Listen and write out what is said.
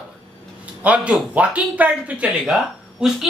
और जो walking pad पे चलेगा उसकी।